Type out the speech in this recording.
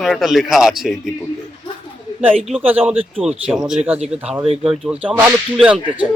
একটা লেখা আছে ইতিপূর্বে। না, এগুলো কাজ আমাদের চলছে, আমাদের এই কাজ এগুলো ধারাবাহিকভাবে চলছে। আমরা আরো তুলে আনতে চাই।